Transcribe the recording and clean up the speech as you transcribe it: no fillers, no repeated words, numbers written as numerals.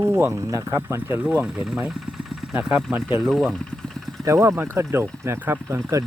ร่วงนะครับ มันจะร่วงเห็นไหม นะครับ มันจะร่วง แต่ว่ามันก็ดกนะครับ มันก็